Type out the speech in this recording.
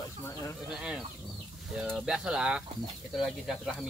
Ismail. Ismail. Ya, biasalah. Kita lagi silaturahmi.